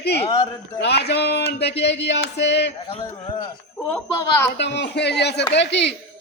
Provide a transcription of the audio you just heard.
কি রাজন দেখি এগিয়ে আছে। ও বাবা। মোটা মামা এগিয়ে আছে দেখি।